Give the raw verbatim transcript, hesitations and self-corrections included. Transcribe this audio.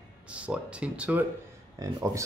Slight tint to it, and obviously.